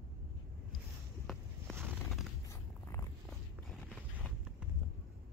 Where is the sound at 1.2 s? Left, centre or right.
Centre.